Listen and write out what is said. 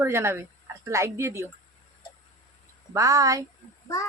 করে জানাবে, আর একটা লাইক দিয়ে দিও। বাই।